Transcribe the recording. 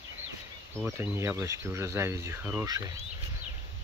Вот они, яблочки уже завязи хорошие.